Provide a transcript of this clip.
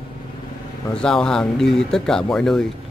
Và giao hàng đi tất cả mọi nơi.